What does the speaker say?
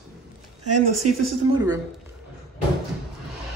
And let's see if this is the motor room.